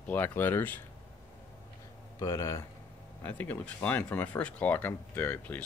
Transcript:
Black letters. But I think it looks fine for my first clock. I'm very pleased.